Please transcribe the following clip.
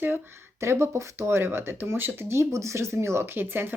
Треба повторювати, тому що тоді буде зрозуміло, окей, ця інформація.